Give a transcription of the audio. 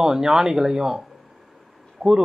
ஞானிகளையும் கூறு.